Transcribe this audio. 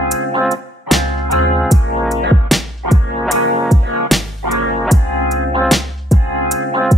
(no speech)